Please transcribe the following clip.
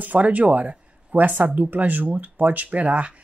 Fora de hora. Com essa dupla junto, pode esperar.